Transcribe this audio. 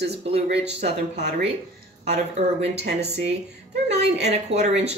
This is Blue Ridge Southern Pottery out of Erwin, Tennessee. They're 9 1/4 inch.